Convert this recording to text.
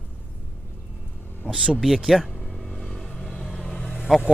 Vamos subir aqui, ó. Ó o